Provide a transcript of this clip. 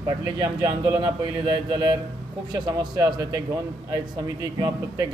फाटली जी आमची आंदोलनां पयलीं जायत जाल्यार खुबशे समस्या आसले, ते घेवन आयज समिती किंवा प्रत्येक.